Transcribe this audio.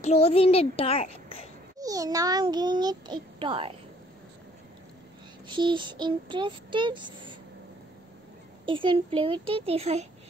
Glows in the dark. Yeah, now I'm giving it a toy. She's interested. You can play with it if I.